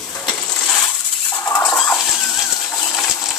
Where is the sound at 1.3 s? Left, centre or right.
Left.